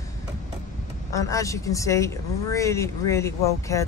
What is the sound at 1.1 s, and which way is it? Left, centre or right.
Speech, centre.